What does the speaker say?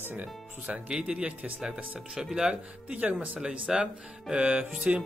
Xüsusən qeyd eləyək, testlərdə sizə düşə bilər. Digər məsələ isə Hüseyn.